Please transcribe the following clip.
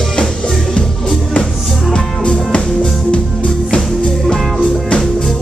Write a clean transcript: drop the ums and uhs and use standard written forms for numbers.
(no speech)